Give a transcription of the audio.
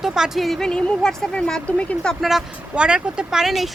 পাঠিয়ে দিবেন। ইমো হোয়াটসঅ্যাপের মাধ্যমে কিন্তু আপনারা অর্ডার করতে পারেন। এই।